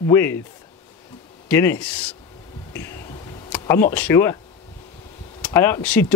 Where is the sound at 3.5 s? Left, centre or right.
Centre.